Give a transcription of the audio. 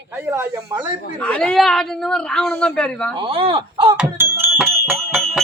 கைலாய மலை. மலையே ஆடுனவன் ராவணன் தான் பேரு இவன். அப்படி.